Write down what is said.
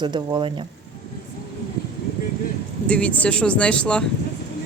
Задоволення. Дивіться, що знайшла.